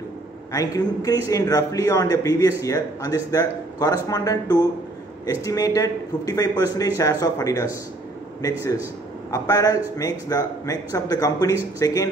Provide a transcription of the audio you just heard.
An increase in roughly on the previous year, and this the correspondent to estimated 55% shares of Adidas. Net sales. Apparel makes up the company's second